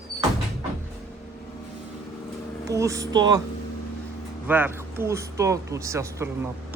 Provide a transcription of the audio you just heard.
Пусто. Верх пусто, тут вся сторона.